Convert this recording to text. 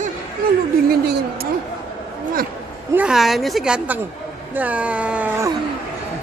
Lalu dingin-dingin. Nah, ini sih ganteng. Nah.